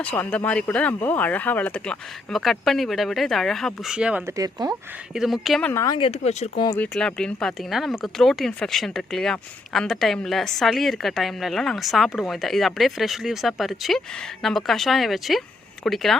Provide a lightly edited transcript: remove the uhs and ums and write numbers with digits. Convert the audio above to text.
So அந்த மாதிரி கூட நம்ம அழகாக வளர்த்துக்கலாம். நம்ம கட் பண்ணி விட விட இது அழகாக புஷ்ஷியாக வந்துகிட்டே இருக்கும். இது முக்கியமாக நாங்கள் எதுக்கு வச்சுருக்கோம் வீட்டில் அப்படின்னு பார்த்தீங்கன்னா, நமக்கு த்ரோட் இன்ஃபெக்ஷன் இருக்கு இல்லையா, அந்த டைமில் சளி இருக்க டைம்லலாம் நாங்கள் சாப்பிடுவோம். இதை அப்படியே ஃப்ரெஷ் லீவ்ஸாக பறித்து நம்ம கஷாயம் வச்சு குடிக்கலாம்.